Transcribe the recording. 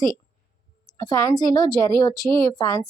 ఫ్యాన్సీలో జరీ వచ్చి ఫ్యాన్సీ.